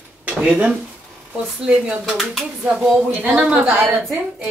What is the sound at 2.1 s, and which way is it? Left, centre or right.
Speech, centre.